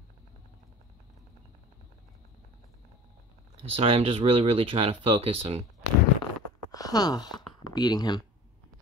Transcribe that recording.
Sorry, I'm just really, really trying to focus on beating him.